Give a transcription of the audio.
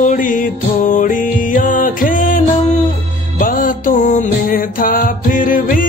थोड़ी थोड़ी आंखें नम, बातों में था फिर भी।